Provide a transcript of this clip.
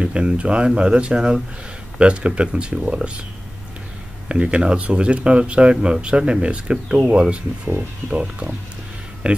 You can join my other channel, Best Cryptocurrency Wallets. And you can also visit my website. My website name is cryptowalletsinfo.com. And if